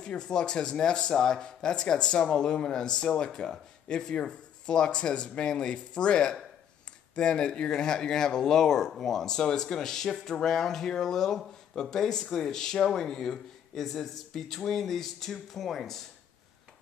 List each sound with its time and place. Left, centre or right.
0.0 s speech: centre